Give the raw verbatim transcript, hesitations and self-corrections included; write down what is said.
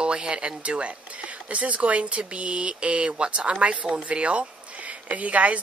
Go ahead and do it. This is going to be a what's on my phone video. If you guys